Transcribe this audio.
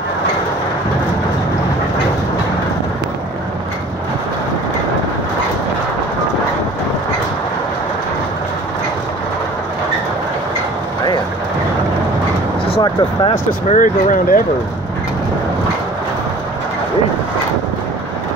Man, this is like the fastest merry-go-round ever. Jeez.